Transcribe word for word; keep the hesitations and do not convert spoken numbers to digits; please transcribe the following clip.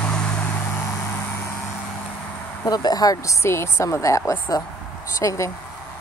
A little bit hard to see some of that with the shading.